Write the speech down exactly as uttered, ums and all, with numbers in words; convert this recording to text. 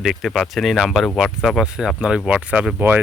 দেখতে পাচ্ছেন, এই নাম্বারে হোয়াটসঅ্যাপ আছে, আপনার ওই হোয়াটসঅ্যাপে ভয়েস।